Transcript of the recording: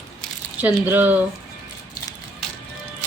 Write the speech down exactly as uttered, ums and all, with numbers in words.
चंद्र.